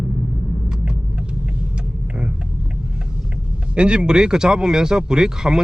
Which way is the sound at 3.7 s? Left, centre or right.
Right.